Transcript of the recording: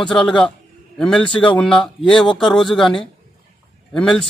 సంవత్సరాలుగా ఎమ్మెల్సీగా ఉన్న ఏ ఒక్క రోజు కానీ ఎమ్మెల్సీ.